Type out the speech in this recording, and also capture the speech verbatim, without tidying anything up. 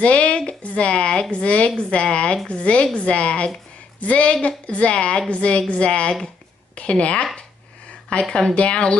Zig, zag, zig, zag, zig, zag, zig, zag, zig, zag, connect. I come down a